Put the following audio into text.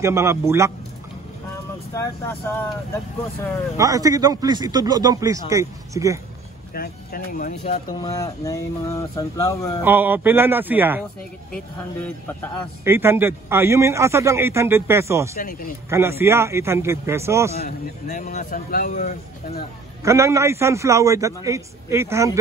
Nga mga bulak. Mag-start ta sa dagko, sir. Ah, sige dong, please itudlo dong, please kay sige. Kani mo ni siya atong mga nay mga sunflower. Oo, pila na siya? Post na 800 pataas. 800. Ah, you mean asa dang 800 pesos? Kani kani. Kana siya 800 pesos. Na mga sunflower kana. Kanang naay sunflower, that's 8 800.